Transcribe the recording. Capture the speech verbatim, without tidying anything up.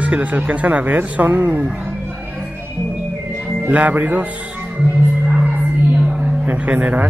Si los alcanzan a ver, son lábridos en general.